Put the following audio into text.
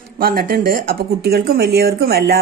വന്നിട്ടുണ്ട്. അപ്പൊ കുട്ടികൾക്കും വലിയവർക്കും എല്ലാ